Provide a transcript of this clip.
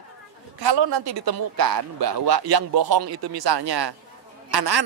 Kalau nanti ditemukan bahwa yang bohong itu misalnya anak-anak.